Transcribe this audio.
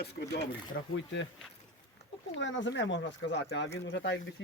Добре. Рахуйте, ну, половина зими, можна сказати, а він уже так якби.